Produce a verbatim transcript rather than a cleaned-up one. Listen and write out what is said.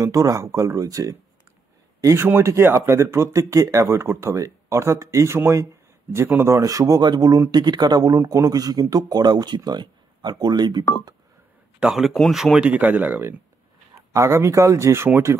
পর্যন্ত রাহুকাল রয়েছে। এই সময়টিকে আপনাদের প্রত্যেককে অ্যাভয়েড করতে হবে। অর্থাৎ এই সময় যে কোনো ধরনের শুভ কাজ বলুন, টিকিট কাটা বলুন, কোনো কিছু কিন্তু করা উচিত নয়, আর করলেই বিপদ। তাহলে কোন সময়টিকে কাজে লাগাবেন? আগামীকাল যে সময়টির